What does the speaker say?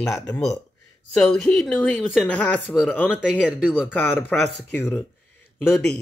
Locked him up. So he knew he was in the hospital. The only thing he had to do was call the prosecutor, Lil D.